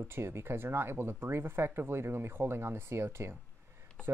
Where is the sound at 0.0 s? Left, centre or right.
Right.